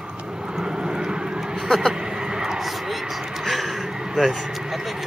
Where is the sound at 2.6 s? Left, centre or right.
Centre.